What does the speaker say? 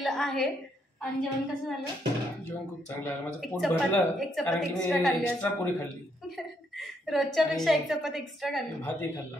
आहे. आणि जेवण कसं झालं? जेवण खूप चांगलं आहे. माझं पोट भरलं एक चपाती कारण की मी extra खाल्ली आज. एक्स्ट्रा पुरी खाल्ली. रोजच्या पेक्षा एक चपाती एक्स्ट्रा खाल्ली. भातही खाल्ला.